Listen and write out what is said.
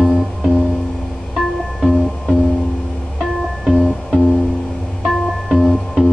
(no speech)